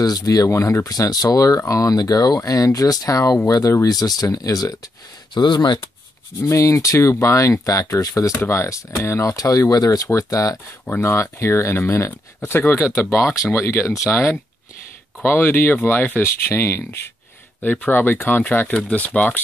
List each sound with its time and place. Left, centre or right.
0.0 s speech: left
0.5 s speech: left
0.8 s speech: left
5.3 s speech: left
6.4 s speech: left
8.4 s speech: left
9.4 s speech: left
10.9 s speech: left
15.2 s speech: left
17.6 s speech: left